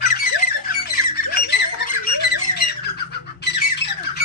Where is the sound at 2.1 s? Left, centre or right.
Left.